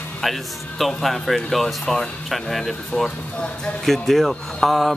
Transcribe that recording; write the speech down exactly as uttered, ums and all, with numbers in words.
I just don't plan for it to go as far. I'm trying to end it before. Good deal. Um,